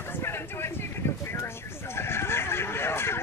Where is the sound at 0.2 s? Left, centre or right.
Left.